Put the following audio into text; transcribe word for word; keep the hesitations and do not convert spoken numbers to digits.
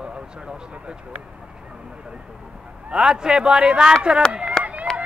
Outside off stump पे छोड़। That's it, buddy. That's it.